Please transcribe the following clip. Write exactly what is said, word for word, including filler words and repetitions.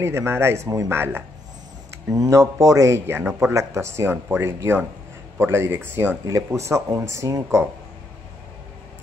De Mara es muy mala. No por ella, no por la actuación, por el guión, por la dirección. Y le puso un cinco.